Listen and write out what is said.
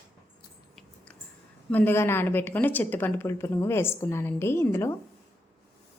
ముందుగా నానబెట్టుకుని చింతపండు పులుపును వేసుకున్నానండి ఇందులో.